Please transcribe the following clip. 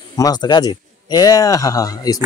मस्त का जी? ए हाँ, हाँ।